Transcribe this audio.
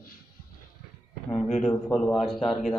Video full watch کر گھدا۔